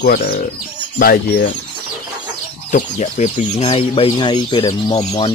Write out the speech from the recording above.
គាត់បែរជាទុករយៈពេល2ថ្ងៃ3ថ្ងៃពេលដែលមាន់។